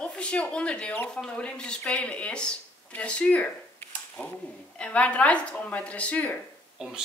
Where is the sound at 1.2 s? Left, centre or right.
Centre.